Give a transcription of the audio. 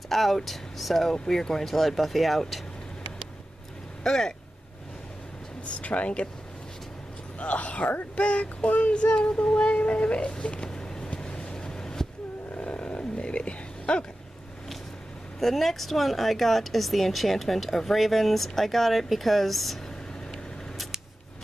Out, so we are going to let Buffy out. Okay, let's try and get the hardback ones out of the way, maybe. Maybe. Okay. The next one I got is The Enchantment of Ravens. I got it because